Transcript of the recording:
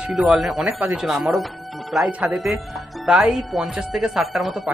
ছিল, অনেক পাখি ছিল। আমারও প্রায় ছাদেতে প্রায় 50 থেকে 60টার মতো।